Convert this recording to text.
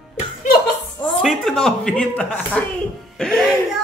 Nossa, 190! Sim.